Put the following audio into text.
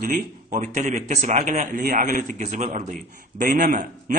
ليه، وبالتالي بيكتسب عجلة اللي هي عجلة الجاذبية الأرضية. بينما.